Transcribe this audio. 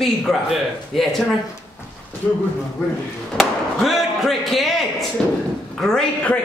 Speed graph. Yeah. Yeah, turn around. Too good, man. Very good. Good cricket! Great cricket.